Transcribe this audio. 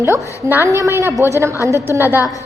నాణ్యమైన భోజనం అందుతున్నదా?